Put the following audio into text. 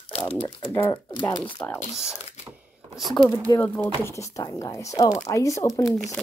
Their battle styles. Let's go with Vivid Voltage this time, guys. Oh, I just opened this.